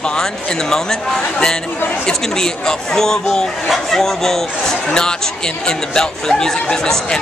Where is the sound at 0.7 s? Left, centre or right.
Centre.